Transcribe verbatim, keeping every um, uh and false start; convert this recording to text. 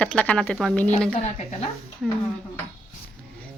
ಕತ್ಲ ಕಾಣತೈತೆ mummy ನೀನಂಗೆ. ಆಕೈತಲ್ಲ. ಹ್ಮ್.